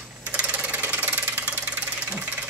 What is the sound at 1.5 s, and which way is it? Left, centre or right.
Engine, right.